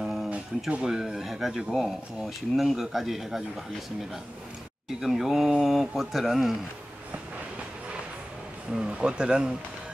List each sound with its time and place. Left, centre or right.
0.0 s a sound: centre
0.8 s speech: centre
5.0 s speech: centre
8.7 s speech: centre